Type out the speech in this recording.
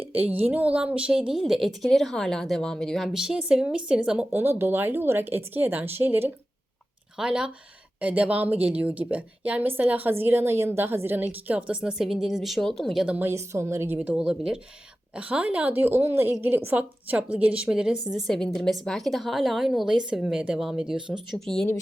Yeni olan bir şey değil de etkileri hala devam ediyor. Yani bir şeye sevinmişsiniz ama ona dolaylı olarak etki eden şeylerin hala devamı geliyor gibi. Yani mesela Haziran ayında, Haziran ilk iki haftasında sevindiğiniz bir şey oldu mu? Ya da Mayıs sonları gibi de olabilir. Hala diyor onunla ilgili ufak çaplı gelişmelerin sizi sevindirmesi. Belki de hala aynı olayı sevinmeye devam ediyorsunuz. Çünkü yeni bir